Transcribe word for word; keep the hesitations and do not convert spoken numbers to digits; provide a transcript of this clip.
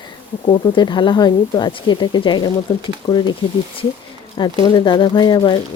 কৌটোতে ঢালা হয়নি, তো আজকে এটাকে জায়গা মতন ঠিক করে রেখে দিচ্ছি। আর তোমাদের দাদাভাই আবার।